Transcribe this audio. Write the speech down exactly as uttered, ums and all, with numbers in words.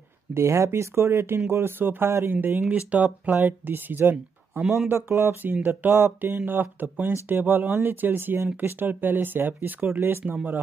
They have scored eighteen goals so far in the English top flight this season. Among the clubs in the top ten of the points table, only Chelsea and Crystal Palace have scored less number of.